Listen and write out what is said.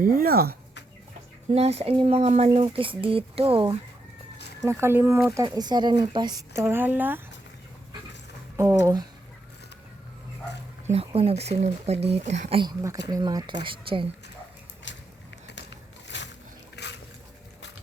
Hala. Nasaan yung mga manukis dito? Nakalimutan isara ni Pastor. Hala. Oo. Naku, nagsunod pa dito. Ay, bakit may mga trash dyan?